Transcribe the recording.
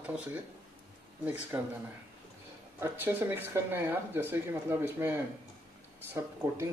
हाथों से मिक्स कर देना है, अच्छे से मिक्स करना है यार, जैसे कि मतलब इसमें सब कोटिंग।